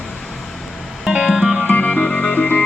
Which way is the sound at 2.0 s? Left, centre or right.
Centre.